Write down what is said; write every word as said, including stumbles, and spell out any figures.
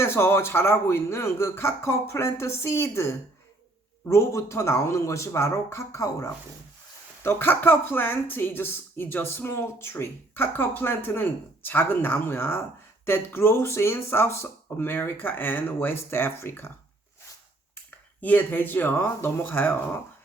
에서 자라고 있는 그 카카오 plant seed로부터 나오는 것이 바로 카카오라고. The cacao plant is, is a small tree. 카카오 plant는 작은 나무야. That grows in South America and West Africa. 이해되지요? 넘어가요.